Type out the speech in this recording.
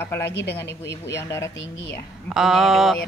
Apalagi dengan ibu-ibu yang darah tinggi ya. Mempunyai riwayat.